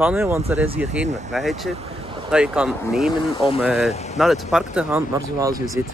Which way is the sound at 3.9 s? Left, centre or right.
Left.